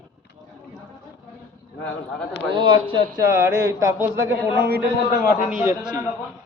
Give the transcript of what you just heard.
ও আচ্ছা আচ্ছা, আরে ওই তাপস দাকে 15 মিনিটের মধ্যে মাঠে নিয়ে যাচ্ছি।